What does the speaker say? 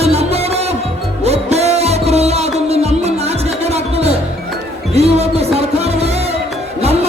ನಮ್ಮವರು ಒಬ್ಬೇ ಒಬ್ಬರಲ್ಲ, ಅದನ್ನು ನಮ್ಮ ನಾಚಿಕೆ ಆಗ್ತದೆ. ಈ ಒಂದು ಸರ್ಕಾರವು ನಮ್ಮ.